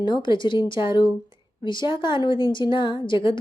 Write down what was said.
ప్రచురించారు. విశాఖ అనువదించిన.